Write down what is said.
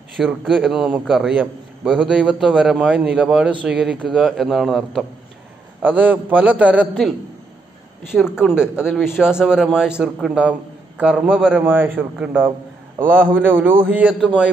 ഷിർക്ക് എന്ന് നമുക്കറിയാം. ബഹുദൈവത്വപരമായി നിലപാട് സ്വീകരിക്കുക എന്നാണ് അർത്ഥം. അത് പലതരത്തിൽ ഷിർക്കുണ്ട്. അതിൽ വിശ്വാസപരമായ ഷിർക്കുണ്ടാവും, കർമ്മപരമായ ഷിർക്കുണ്ടാവും, അള്ളാഹുവിന്റെ ഉലൂഹിയ്യത്തുമായി.